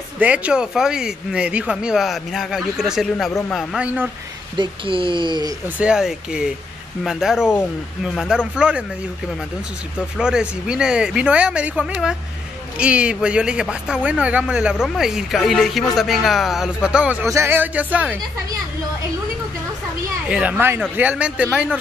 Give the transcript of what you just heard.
De hecho, Fabi me dijo a mí, va, mira, yo quiero hacerle una broma a Minor de que, o sea, de que me mandaron flores, me dijo que me mandó un suscriptor flores y vino ella, me dijo a mí, va. Y pues yo le dije, basta, bueno, hagámosle la broma. Y le dijimos también a los patojos, o sea, ellos ya saben. Ya sabían, el único que no sabía era Minor. Realmente Minor.